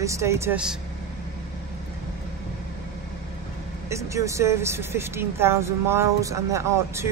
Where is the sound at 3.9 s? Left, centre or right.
Centre.